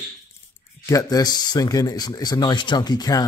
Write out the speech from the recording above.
Get this thinking it's a nice chunky can.